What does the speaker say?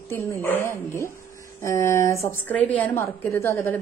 എങ്കിൽ സബ്സ്ക്രൈബ് ചെയ്യാനും മറക്കരുത്. അതേപോലെ.